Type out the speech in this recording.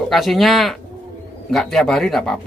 Kasihnya nggak tiap hari nggak apa-apa.